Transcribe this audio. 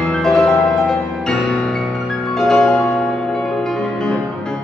(no speech)